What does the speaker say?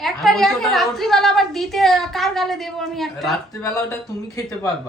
একটা রেখে রাত্রিবেলা আবার দিতে কার গালে দেবো আমি একটা? রাত্রিবেলা ওটা তুমি খেতে পারবা।